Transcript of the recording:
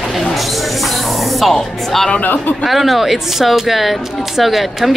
And salt. I don't know. I don't know. It's so good. It's so good. Come.